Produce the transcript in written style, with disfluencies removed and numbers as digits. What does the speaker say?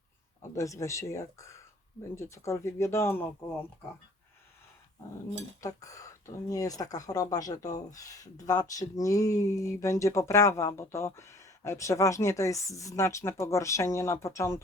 Odezwę się, jak będzie cokolwiek wiadomo o gołąbkach. No tak, to nie jest taka choroba, że to 2-3 dni i będzie poprawa, bo to przeważnie to jest znaczne pogorszenie na początku.